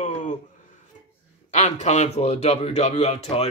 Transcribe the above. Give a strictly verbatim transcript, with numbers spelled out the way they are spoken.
I'm coming for the W W F title.